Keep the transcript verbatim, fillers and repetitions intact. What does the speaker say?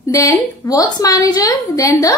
then works manager, then the